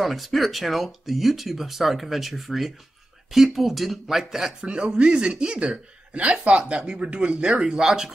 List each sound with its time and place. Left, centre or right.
0.0 s speech: centre